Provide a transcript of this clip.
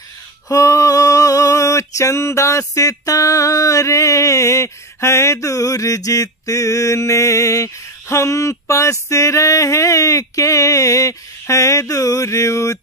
हो चंदा सितारे हैं दूर जितने, हम पास रह के हैं दूर।